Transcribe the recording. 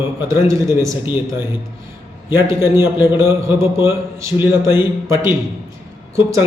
आदरांजली देण्यासाठी येत आहेत. या ठिकाणी आपल्याकडं हबप शिवलीलाताई पाटील खूप चांगलं.